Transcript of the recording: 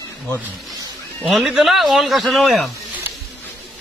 ওহন নিতে না, ওহন কাছে নয়।